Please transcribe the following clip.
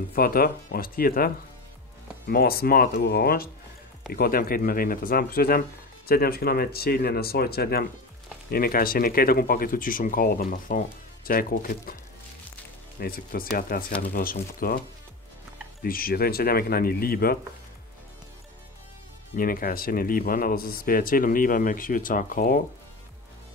Në foto është tjetër, ma smart ura është, i ka dem krejt me rejnë të zamë, kështu jam, që jam shkina me qeljen e saj, që jam, jeni ka sheni krejt e kum paketu që shumë ka dhe me thonë, që e ko këtë, nejse këtë si atë si atë në shumë këtë, di që gjithëjnë që jam e kena një libër, njëni ka sheni libër, edhe se s'pe e qelëm libër me kështu që ka.